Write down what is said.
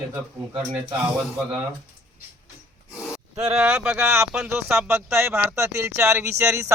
त्याचा फुंकारण्याचा आवाज बघा. तर बघा, आपण जो साप बघताय, भारतातील चार विषारी.